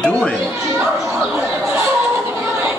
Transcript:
Doing?